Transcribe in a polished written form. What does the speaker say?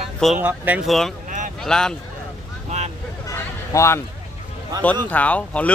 Phượng, Đan Phượng, Lan, Hoàn, Tuấn Thảo, Hoàng Lương.